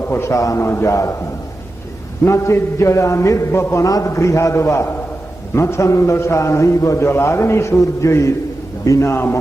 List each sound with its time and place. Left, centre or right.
0.0 s a man's voice: left
2.2 s a man's voice: left
3.8 s a man's voice: left